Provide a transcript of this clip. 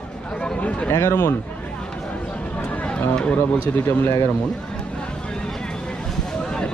11 মন। ওরা বলছে দুইটা মিলে 11 মন।